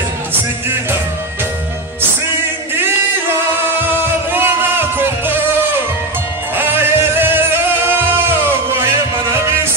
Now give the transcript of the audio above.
Singila, Singila mwana Kongo ayelelo koyemba na biso.